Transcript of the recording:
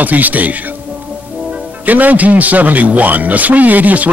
Southeast Asia. In 1971, the 380th